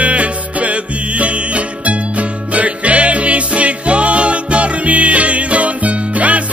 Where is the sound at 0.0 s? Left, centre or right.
Right.